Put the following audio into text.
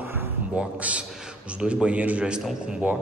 Box. Os dois banheiros já estão com box.